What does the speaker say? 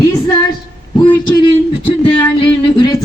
Bizler bu ülkenin bütün değerlerini üreten